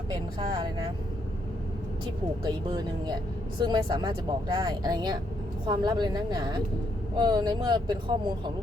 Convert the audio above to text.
เป็นค่าอะไรนะ ที่ผูกกับอีกเบอร์หนึ่งเนี่ย ซึ่งไม่สามารถจะบอกได้อะไรเงี้ย ความลับอะไรนักหนา เออ ในเมื่อเป็นข้อมูลของลูก